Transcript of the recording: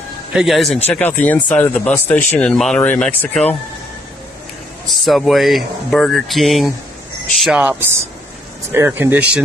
Hey guys, and check out the inside of the bus station in Monterrey, Mexico. Subway, Burger King, shops, it's air conditioned.